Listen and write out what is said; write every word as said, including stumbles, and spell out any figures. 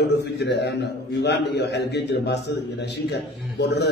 Dhoofin jiray Uganda iyo waxaa la geen jiray baastada iyo raashinka borderada.